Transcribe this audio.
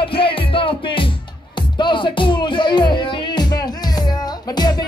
Draken tahtiin. Tää on se kuuluisa yhden hitin ihme. Mä tiedän.